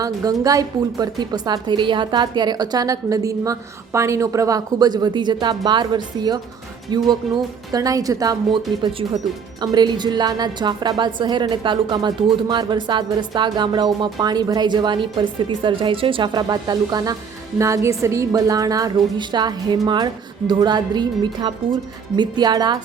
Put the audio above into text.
ગંગાઈ પુલ પરથી પસાર થઈ રહ્યા હતા, ત્યારે અચાનક નદીમાં પાણીનો પ્રવાહ ખૂબ જ વધી જતા 12 વર્ષીય યુવકનું તણાઈ જતા મોત નીપજ્યું હતું. અમરેલી જિલ્લાના જાફરાબાદ શહેર અને તાલુકામાં ધોધમાર વરસાદ વરસતા ગામડાઓમાં પાણી ભરાઈ જવાની પરિસ્થિતિ સર્જાઈ છે. જાફરાબાદ તાલુકાના નાગેસરી, બલાણા, રોહિશા, હેમાળ, ધોળાદ્રી, મીઠાપુર, મિતિયાળા.